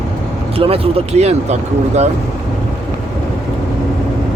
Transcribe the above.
Kilometrów do klienta, kurde.